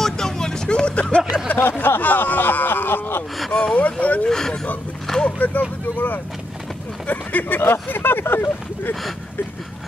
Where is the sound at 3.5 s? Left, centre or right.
Centre.